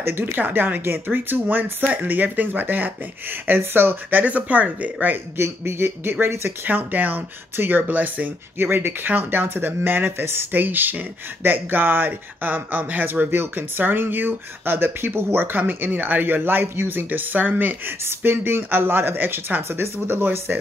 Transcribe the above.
To do the countdown again. 3, 2, 1. Suddenly everything's about to happen. And so that is a part of it, right? Get ready to count down to your blessing. Get ready to count down to the manifestation that God has revealed concerning you. The people who are coming in and out of your life, using discernment, spending a lot of extra time. So this is what the Lord says.